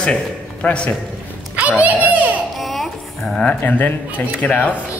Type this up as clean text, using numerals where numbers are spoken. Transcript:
Press it. Press it. I did it. And then take it out.